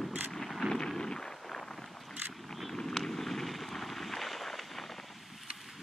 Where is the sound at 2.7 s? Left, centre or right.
Centre.